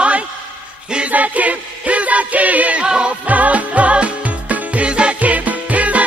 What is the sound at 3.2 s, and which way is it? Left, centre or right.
Music, right.